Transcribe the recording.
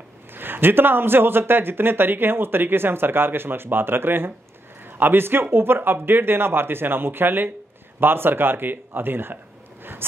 जितना हमसे हो सकता है, जितने तरीके हैं उस तरीके से हम सरकार के समक्ष बात रख रहे हैं। अब इसके ऊपर अपडेट देना भारतीय सेना मुख्यालय भारत सरकार के अधीन है।